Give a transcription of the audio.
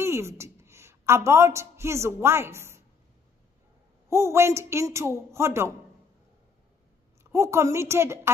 About his wife who went into whoredom, who committed